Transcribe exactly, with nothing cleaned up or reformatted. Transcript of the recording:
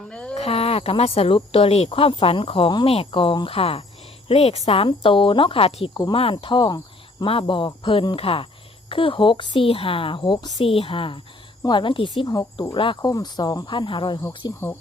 ค่ะก็มาสรุปตัวเลขความฝันของแม่กองค่ะ เลขสามโตวเนาะค่ะที่กุมารทองมาบอกเพิ่นค่ะ คือหกสี่ห้าหกสี่ห้างวดวันที่สิบหกตุลาคมสองพันห้าร้อยหกสิบหก